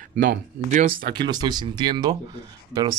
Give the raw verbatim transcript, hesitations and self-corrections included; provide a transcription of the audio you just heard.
No, Dios, aquí lo estoy sintiendo, pero